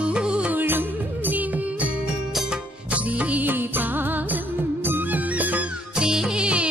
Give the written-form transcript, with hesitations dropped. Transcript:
നിൻ ശ്രീപാദം.